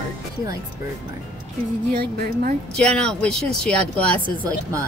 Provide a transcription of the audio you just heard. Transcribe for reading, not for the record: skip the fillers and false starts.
She likes Birdmart. Do you like Birdmart? Jenna wishes she had glasses like mine.